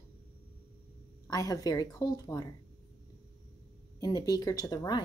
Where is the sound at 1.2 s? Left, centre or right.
Centre.